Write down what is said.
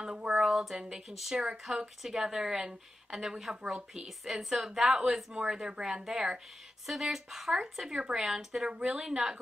The world, and they can share a Coke together, and then we have world peace. And so that was more their brand there. So there's parts of your brand that are really not